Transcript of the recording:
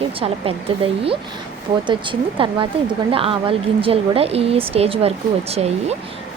చాలా పెద్దదయ్యి పూత వచ్చింది. తర్వాత ఇదిగోండి ఆవాల గింజలు కూడా ఈ స్టేజ్ వరకు వచ్చాయి.